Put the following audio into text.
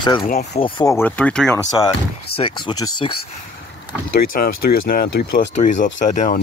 Says 144 with a 3-3 on the side. 6, which is 6. 3 times 3 is 9. 3 plus 3 is upside down.